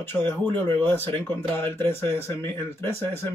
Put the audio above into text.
8 de julio, luego de ser encontrada el 13 de ese